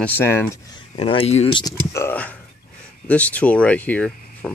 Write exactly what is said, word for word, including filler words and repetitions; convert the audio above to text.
Sand, and I used uh, this tool right here from